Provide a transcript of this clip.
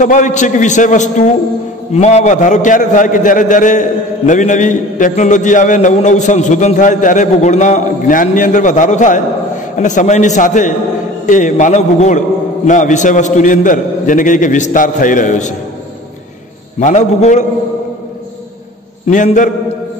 સ્વાભાવિક છે કે વિષય વસ્તુમાં વધારો ક્યારે થાય કે જ્યારે જ્યારે નવી નવી ટેકનોલોજી આવે, નવું નવું સંશોધન થાય, ત્યારે ભૂગોળના જ્ઞાનની અંદર વધારો થાય અને સમયની સાથે એ માનવ ભૂગોળના વિષય વસ્તુની અંદર જેને કહીએ કે વિસ્તાર થઈ રહ્યો છે. માનવ ભૂગોળની અંદર.